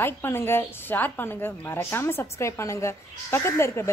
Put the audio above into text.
Like பண்ணுங்க, share பண்ணுங்க, மறக்காம சப்ஸ்கிரைப் பண்ணுங்க. பக்கத்தில் இருக்கிற